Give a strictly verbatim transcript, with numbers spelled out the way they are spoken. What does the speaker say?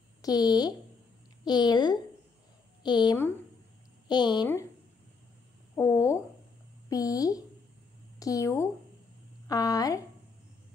K L M N O P Q R.